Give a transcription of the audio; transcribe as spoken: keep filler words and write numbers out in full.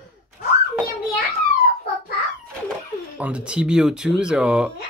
On the T B O two, there are